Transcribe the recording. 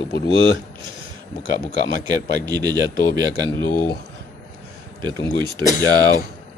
22. Buka-buka market pagi dia jatuh, biarkan dulu. Dia tunggu isto hijau.